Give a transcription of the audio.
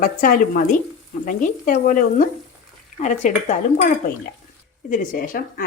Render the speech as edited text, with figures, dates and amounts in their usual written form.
ഉടച്ചാലും മതി, അല്ലെങ്കിൽ ഇതേപോലെ ഒന്ന് അരച്ചെടുത്താലും കുഴപ്പമില്ല. ഇതിന് ശേഷം.